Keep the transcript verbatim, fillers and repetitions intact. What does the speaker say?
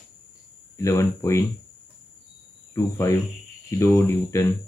eleven point two five kilonewton.